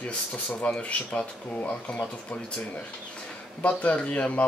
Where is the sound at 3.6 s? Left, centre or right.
Left.